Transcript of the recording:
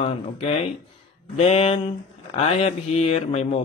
Okay? Then, I have here my mobile.